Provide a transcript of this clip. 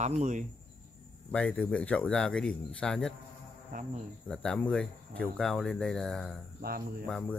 80. Bay từ miệng chậu ra cái đỉnh xa nhất 80 là 80, chiều cao lên đây là 30. 30.